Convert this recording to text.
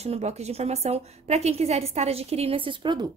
No box de informação para quem quiser estar adquirindo esses produtos.